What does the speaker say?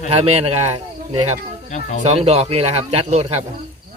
ถ้าแม่นก็นี่ครับ สองดอกนี่แหละครับ จัดโลดครับ